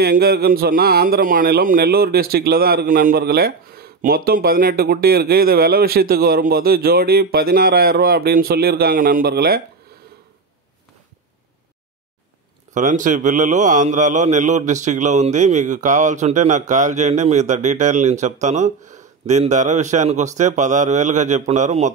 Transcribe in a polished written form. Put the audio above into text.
எங்கே இருக்குன்னு சொன்னால் ஆந்திர மாநிலம் நெல்லூர் டிஸ்ட்ரிக்டில் தான் இருக்குது நண்பர்களே. மொத்தம் 18 குட்டி இருக்குது. இது விலை விஷயத்துக்கு வரும்போது ஜோடி 16,000 ரூபா அப்படின்னு சொல்லியிருக்காங்க நண்பர்களே. ఫ్రెండ్స్, ఈ పిల్లలు ఆంధ్రాలో నెల్లూరు డిస్టిక్లో ఉంది. మీకు కావాల్సి ఉంటే నాకు కాల్ చేయండి, మిగతా డీటెయిల్ నేను చెప్తాను. దీని ధర విషయానికి వస్తే 16,000గా చెప్పున్నారు.